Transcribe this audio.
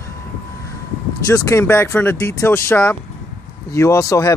Just came back from the detail shop. You also have